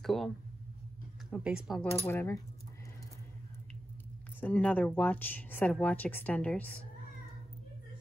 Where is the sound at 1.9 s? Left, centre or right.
Centre.